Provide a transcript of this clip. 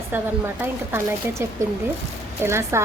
అనమాట. ఇంకా తనైతే చెప్పింది ఇలా.